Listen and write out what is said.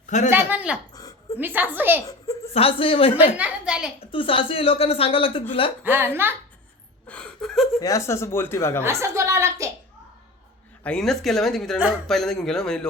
खरं. काय म्हणलं, मी सासू आहे. सासू आहे म्हणजे. म्हणणारच झाले. तू सासू आहे, लोकांना सांगावं लागतं का तुला? हा मग. हे असं असं बोलते बघा मग. असंच बोलावं लागते. आईनच केलं माहिती मित्रांनो, पहिल्यांदा घेऊन गेलो म्हणजे.